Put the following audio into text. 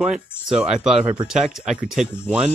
Point. So I thought if I protect, I could take one.